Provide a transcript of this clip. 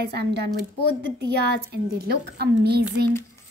Guys, I'm done with both the diyas and they look amazing.